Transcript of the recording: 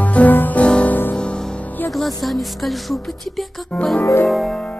Я глазами скольжу по тебе, как по льду.